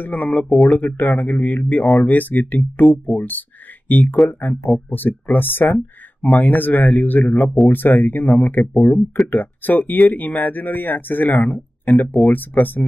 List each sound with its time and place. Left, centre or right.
0.0 s speech: left